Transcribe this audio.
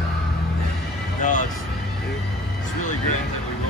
No, it's really great that we